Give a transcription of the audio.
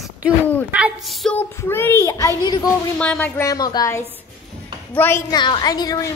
Dude, that's so pretty. I need to go remind my grandma, guys. Right now, I need to remind.